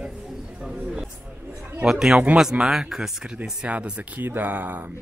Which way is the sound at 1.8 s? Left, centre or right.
Centre.